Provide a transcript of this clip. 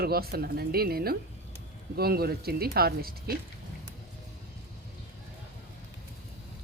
కోస్తున్నానండి నేను. గోంగూర వచ్చింది హార్వెస్ట్కి.